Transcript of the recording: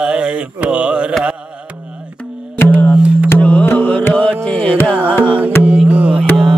पोरा।